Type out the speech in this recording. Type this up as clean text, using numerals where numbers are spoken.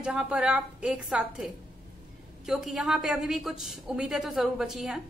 जहां पर आप एक साथ थे, क्योंकि यहाँ पे अभी भी कुछ उम्मीदें तो जरूर बची हैं।